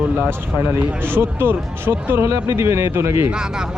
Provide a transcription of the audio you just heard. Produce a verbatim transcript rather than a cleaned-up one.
Last finally সত্তর, সত্তর হলে আপনি দিবেন এই তো নাকি?